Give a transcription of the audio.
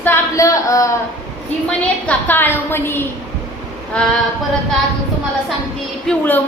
आपलं ही मणी आहेत का, काळं मणी, परत अजून तुम्हाला सांगते पिवळं.